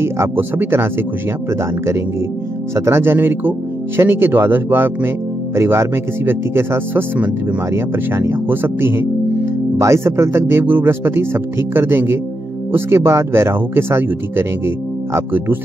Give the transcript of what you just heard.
आपको सभी तरह से खुशियां प्रदान करेंगे। 17 जनवरी को शनि के द्वादश भाव में परिवार में किसी व्यक्ति के साथ स्वस्थ संबंधी बीमारियां परेशानियां हो सकती हैं। 22 अप्रैल तक देवगुरु बृहस्पति सब ठीक कर देंगे। उसके बाद वह राहु के साथ युति करेंगे। आपके दूसरे।